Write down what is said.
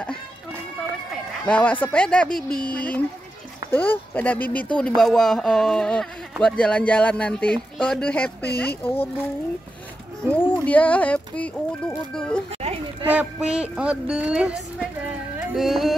Bawa sepeda Bibi. Tuh, sepeda Bibi tuh di bawah, oh, buat jalan-jalan nanti. Aduh happy, aduh. Dia happy, aduh, aduh. Happy, aduh. Duh.